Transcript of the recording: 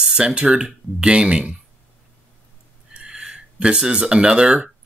Centered Gaming. This is another